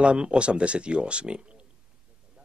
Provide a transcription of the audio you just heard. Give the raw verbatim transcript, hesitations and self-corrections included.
Psalam osamdeset osmi.